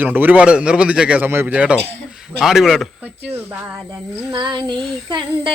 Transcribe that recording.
ഒരുപാട് നിർബന്ധിച്ചൊക്കെ സമ്മതിപ്പിച്ച കേട്ടോ. അടിപൊളിയായിട്ട്. കൊച്ചു ബാലൻ മണി കണ്ട.